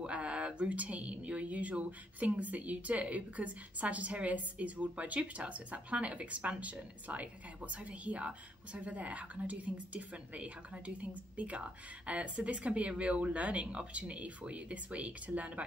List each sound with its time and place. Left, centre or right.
0.0 s speech: right